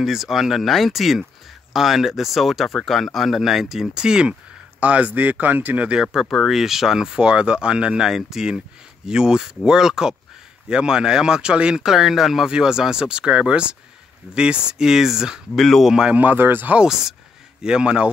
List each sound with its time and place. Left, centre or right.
0.0 s speech: centre
4.7 s speech: right
6.2 s speech: centre
6.5 s speech: centre
15.5 s speech: centre
16.1 s speech: right
16.3 s speech: right
16.7 s speech: centre